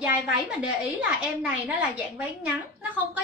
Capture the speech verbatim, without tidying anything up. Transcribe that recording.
Dài váy mình để ý là em này nó là dạng váy ngắn, nó không có.